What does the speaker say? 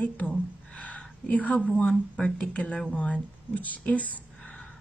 Ito, you have one particular one which is